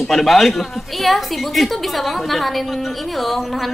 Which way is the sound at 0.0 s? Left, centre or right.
Centre.